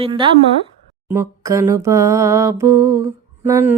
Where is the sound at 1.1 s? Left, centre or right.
Centre.